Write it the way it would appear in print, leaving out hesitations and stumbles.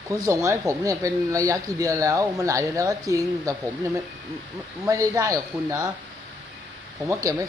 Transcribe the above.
คุณส่งมาให้ผมเนี่ยเป็นระยะกี่เดือนแล้ว มันหลายเดือนแล้วก็จริง แต่ผมเนี่ย ไม่ได้ได้กับคุณนะ ผมว่าเก็บไว้